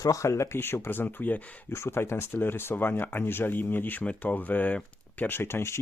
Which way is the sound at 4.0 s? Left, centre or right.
Left.